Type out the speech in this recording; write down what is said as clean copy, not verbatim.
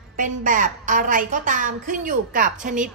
เป็นแบบอะไรก็ตามขึ้นอยู่กับชนิด